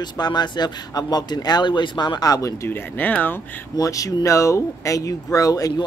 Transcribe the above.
By myself. I've walked in alleyways by myself. I wouldn't do that now. Once you know and you grow and you